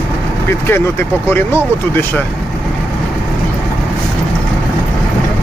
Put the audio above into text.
Підкинути по корінному туди ще.